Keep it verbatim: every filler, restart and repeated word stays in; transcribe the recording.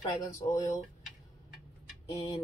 Fragrance oil, and.